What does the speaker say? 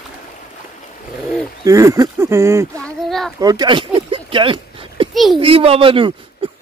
क्या करो? ओ क्या क्या ई बाबा नू।